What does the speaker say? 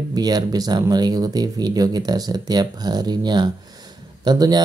biar bisa mengikuti video kita setiap harinya. Tentunya.